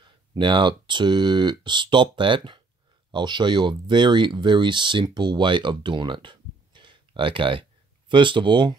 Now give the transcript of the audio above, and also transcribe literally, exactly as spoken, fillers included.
Now, to stop that, I'll show you a very, very simple way of doing it. Okay, first of all,